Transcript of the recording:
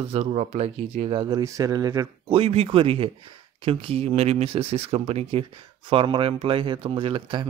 ज़रूर अप्लाई कीजिएगा। अगर इससे रिलेटेड कोई भी क्वेरी है, क्योंकि मेरी मिसेस इस कंपनी के फॉर्मर एम्प्लॉय है, तो मुझे लगता है।